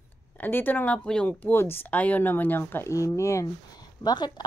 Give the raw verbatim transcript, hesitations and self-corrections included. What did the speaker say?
Andito na nga po yung foods. Ayaw naman niyang kainin. Bakit?